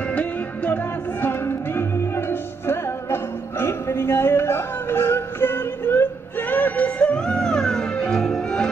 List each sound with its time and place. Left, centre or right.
0.1 s music: left
1.2 s music: left
6.5 s music: left; by 8.6 s centre